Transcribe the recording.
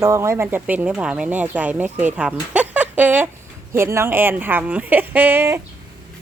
ดองไว้มันจะเป็นหรือเปล่าไม่แน่ใจไม่เคยทำ เห็นน้องแอนทำ